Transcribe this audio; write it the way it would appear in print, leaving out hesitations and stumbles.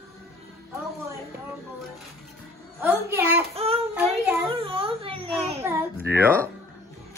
Oh boy, oh boy. Oh yes. Oh yes. Open it. Yeah.